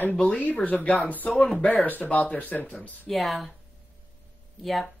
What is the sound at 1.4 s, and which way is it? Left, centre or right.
Speech, centre.